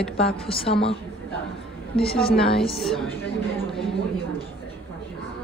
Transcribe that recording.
Bag for summer. This is nice.